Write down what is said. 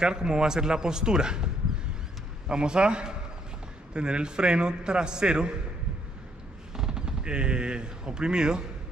Cómo va a ser la postura. Vamos a tener el freno trasero oprimido.